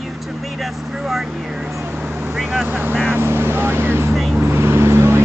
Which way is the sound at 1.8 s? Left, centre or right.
Right.